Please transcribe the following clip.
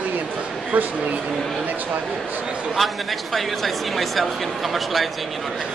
And personally in the next 5 years? In the next 5 years, I see myself in commercializing,